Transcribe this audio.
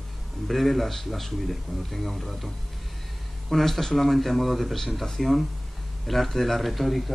En breve las subiré cuando tenga un rato. Bueno, esta solamente a modo de presentación. El arte de la retórica.